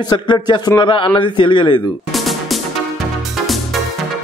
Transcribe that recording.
Circulate చేస్తున్నారా అన్నది తెలియలేదు.